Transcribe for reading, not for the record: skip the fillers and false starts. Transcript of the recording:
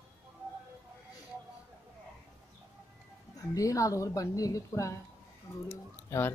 బండి 4 రోజులు బండి నీళ్ళు ఎక్కువరా. 2 రోజులు. ఎవరు?